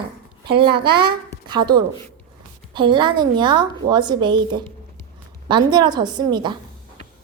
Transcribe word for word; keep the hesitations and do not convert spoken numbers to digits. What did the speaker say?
벨라가 가도록. 벨라는요, was made. 만들어졌습니다.